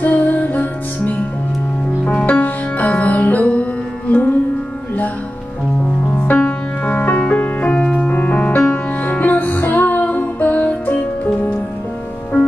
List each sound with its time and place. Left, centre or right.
0.0 s music: left
2.2 s music: left
6.2 s music: left